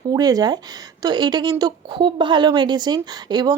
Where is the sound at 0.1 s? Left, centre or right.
Centre.